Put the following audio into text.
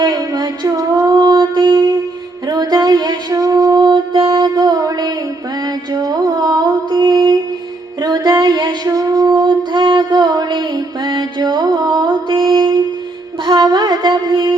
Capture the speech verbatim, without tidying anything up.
ಜ್ಯೋತಿ ಹೃದಯ ಶುದ್ಧಗೊಳಿಪ ಜ್ಯೋತಿ, ಹೃದಯ ಶುದ್ಧಗೊಳಿಪ ಜ್ಯೋತಿ ಭವದ.